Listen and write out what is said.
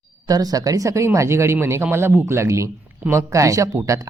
तर सकाळी सकाळी माझी गाडी म्हणे का मला भूक लागली. मग काय, तिच्या पोटात.